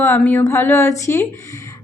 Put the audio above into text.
আমিও ভালো আছি।